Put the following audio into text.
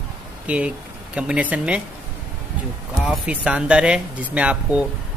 के कॉम्बिनेशन में, जो काफ़ी शानदार है, जिसमें आपको।